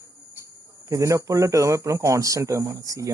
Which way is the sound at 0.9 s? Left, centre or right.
Right.